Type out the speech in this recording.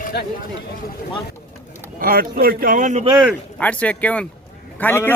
851 रुपये. 851. खाली.